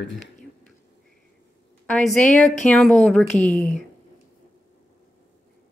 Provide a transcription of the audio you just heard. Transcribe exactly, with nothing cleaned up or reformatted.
Yep. Isaiah Campbell, rookie.